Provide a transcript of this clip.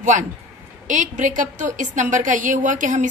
1। एक ब्रेकअप तो इस नंबर का ये हुआ कि हम।